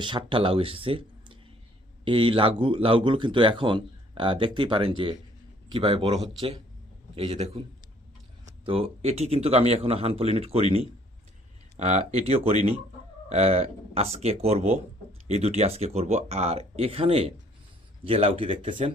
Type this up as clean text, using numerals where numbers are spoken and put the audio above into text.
7টা লাউ এসেছে। এই লাউগুলো কিন্তু এখন দেখতেই পারেন যে কিভাবে বড় হচ্ছে। এই যে দেখুন, তো এটি কিন্তু আমি এখনও হান পলিনেট করিনি, এটিও করিনি, আজকে করব, এই দুটি আজকে করব। আর এখানে যে লাউটি দেখতেছেন।